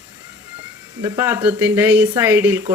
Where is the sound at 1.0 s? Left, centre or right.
Centre.